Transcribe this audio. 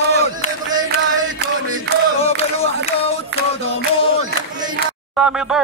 اللي بغينا يكون يكون وبالوحدة والتضامن. صامدون.